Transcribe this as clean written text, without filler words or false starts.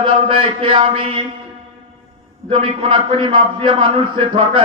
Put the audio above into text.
দেয় কে আমি? জমি কোনাকুনি মাপ দিয়ে মানুষে ঠকায়।